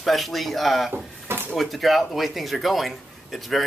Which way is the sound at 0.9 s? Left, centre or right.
Right.